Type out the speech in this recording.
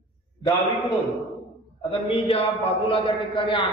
डावीकडून आता मी ज्या बाजूला त्या ठिकाणी.